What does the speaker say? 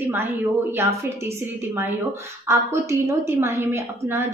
तिमाही हो या फिर तीसरी तिमाही हो, आपको तीनों तिमाही में अपना